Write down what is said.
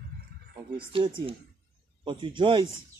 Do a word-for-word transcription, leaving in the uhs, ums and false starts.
From verse thirteen. But rejoice.